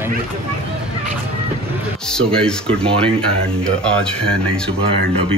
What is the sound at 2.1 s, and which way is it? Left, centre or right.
Speech, centre.